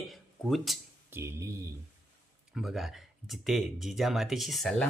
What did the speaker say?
कूच केली. बघा, जिथे जिजामातेशी सल्ला.